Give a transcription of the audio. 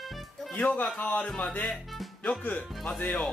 色が変わるまでよく混ぜよう。